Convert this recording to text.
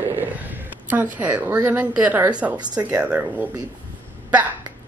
Okay, we're gonna get ourselves together. We'll be back.